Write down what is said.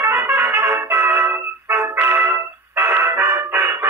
(no speech)